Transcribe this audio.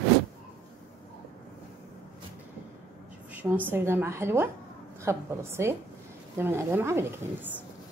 شوف شلون تصير لمعة حلوة، تخبل تصير لما ألمعة بالكلينكس.